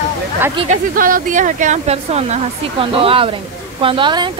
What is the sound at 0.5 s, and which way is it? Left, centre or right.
Speech, right.